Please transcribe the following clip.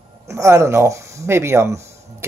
I don't know. Maybe I'm